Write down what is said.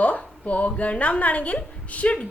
പോകണം എന്നാണെങ്കിൽ ഷുഡ്.